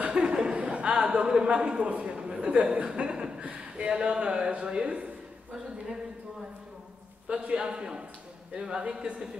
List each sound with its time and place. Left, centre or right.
0.1 s chuckle: right
1.5 s a man's voice: right
7.2 s a man's voice: right